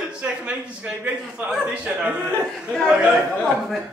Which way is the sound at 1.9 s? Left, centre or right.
Right.